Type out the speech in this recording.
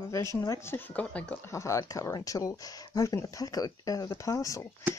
Version. I actually forgot I got a hardcover until I opened the parcel.